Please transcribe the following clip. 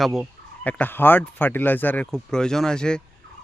একটা হার্ড ফার্টিলাইজারের খুব প্রয়োজন আছে।